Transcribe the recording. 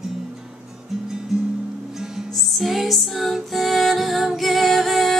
Say something, I'm giving.